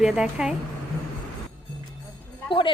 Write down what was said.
দেখাই।